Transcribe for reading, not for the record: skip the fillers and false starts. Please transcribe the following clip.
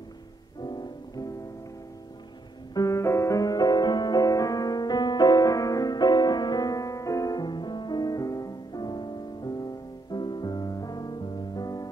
(no speech)